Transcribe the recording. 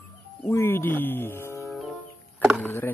Widih, keren.